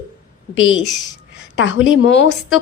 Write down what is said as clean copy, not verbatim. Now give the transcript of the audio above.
বেশ, তাহলে মস্ত।